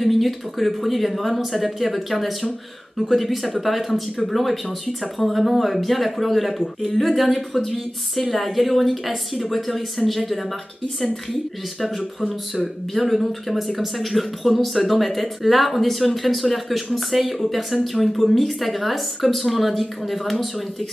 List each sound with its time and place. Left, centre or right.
0.0 s speech: centre
12.0 s speech: centre